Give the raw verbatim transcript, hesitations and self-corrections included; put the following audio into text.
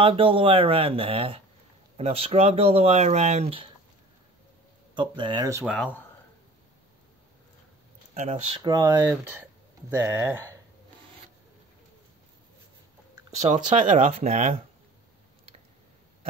Scribed all the way around there, and I've scribed all the way around up there as well, and I've scribed there. So I'll take that off now.